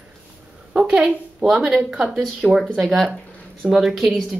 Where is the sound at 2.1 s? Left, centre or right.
Centre.